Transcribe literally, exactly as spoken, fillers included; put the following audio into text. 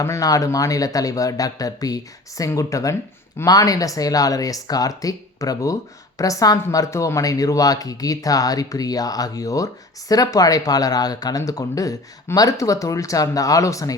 தமிழ்நாடு மாநில தலைவர் doctor B Senguttuvan, மாநில செயலாளர் எஸ் கார்த்திக் பிரபு, பிரசாந்த் மருத்துவமனை நிர்வாகி கீதா ஹரிப்பிரியா ஆகியோர் சிறப்பு அழைப்பாளராக கலந்து கொண்டு மருத்துவ தொழில் சார்ந்த ஆலோசனை.